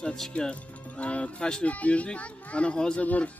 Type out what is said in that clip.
Ko'rsatishga tashrif buyurdik. Mana hozir bir.